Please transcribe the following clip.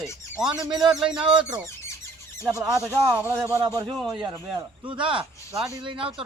ઓને મિલો લઈને આવ્યો તો. એટલે પણ આ તો ચા આપણે બરાબર શું યાર બે. તું જા, ગાડી લઈને આવતો.